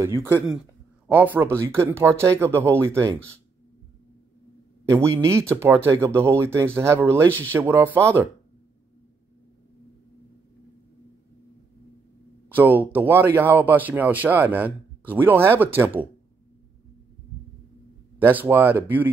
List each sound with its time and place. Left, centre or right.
0.0 s speech: centre
4.8 s speech: centre
12.4 s speech: centre
18.2 s speech: centre